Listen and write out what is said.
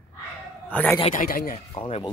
Ở đây đây đây đây nè, con này bự.